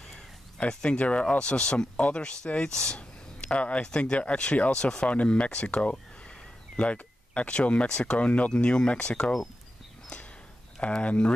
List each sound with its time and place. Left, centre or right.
0.7 s speech: left
3.0 s a sound: left
3.8 s speech: centre
10.8 s speech: left